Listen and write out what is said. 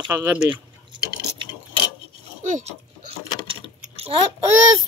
Kagabi. That is.